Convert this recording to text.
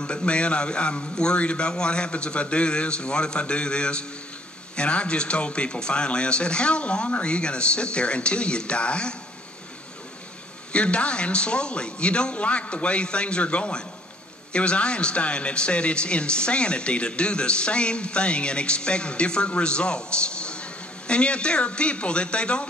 But man, I'm worried about what happens if I do this and what if I do this. And I've just told people finally, I said, how long are you going to sit there until you die? You're dying slowly. You don't like the way things are going. It was Einstein that said it's insanity to do the same thing and expect different results. And yet there are people that they don't